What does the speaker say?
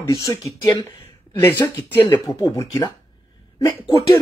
De ceux qui tiennent, les gens qui tiennent les propos au Burkina. Mais côté